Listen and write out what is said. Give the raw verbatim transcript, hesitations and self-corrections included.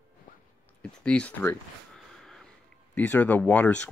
It's these three. These are the water